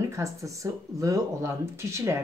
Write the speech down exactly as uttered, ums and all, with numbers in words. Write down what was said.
Hastalığı olan kişiler.